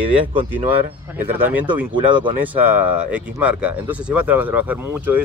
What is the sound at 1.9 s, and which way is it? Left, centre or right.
Speech, centre.